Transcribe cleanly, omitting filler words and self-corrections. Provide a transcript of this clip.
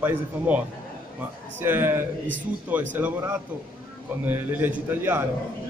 Paese famoso, ma si è vissuto e si è lavorato con le leggi italiane.